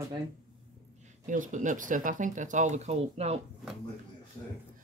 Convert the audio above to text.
Neil's putting up stuff. I think that's all the cold. No.